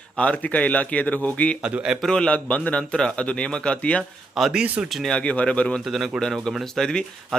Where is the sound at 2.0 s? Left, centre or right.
Centre.